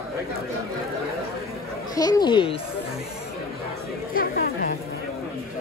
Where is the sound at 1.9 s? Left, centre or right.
Centre.